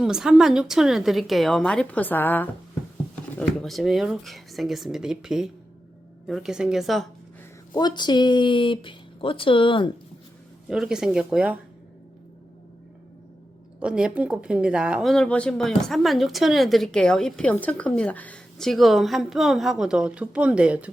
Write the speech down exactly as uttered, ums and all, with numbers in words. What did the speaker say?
삼만 육천 원에 드릴게요. 마리포사. 여기 보시면 이렇게 생겼습니다. 잎이 이렇게 생겨서 꽃이 꽃은 이렇게 생겼고요. 꽃 예쁜 꽃입니다. 오늘 보신 분 삼만 육천 원에 드릴게요. 잎이 엄청 큽니다. 지금 한 뼘하고도 두 뼘 돼요. 두.